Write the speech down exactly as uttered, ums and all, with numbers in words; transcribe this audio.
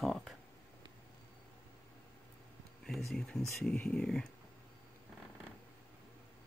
Top, as you can see here.